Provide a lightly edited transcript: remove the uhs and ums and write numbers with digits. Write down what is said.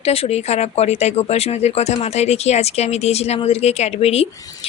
শরীর খারাপ করে। তাই গোপাল সোনাদের কথা মাথায় রেখে আজকে আমি দিয়েছিলাম ওদেরকে ক্যাডবেরি।